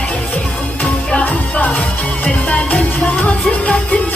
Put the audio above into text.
一起功夫高放，เป็นบ้านเป็นชอฉันรักฉัน。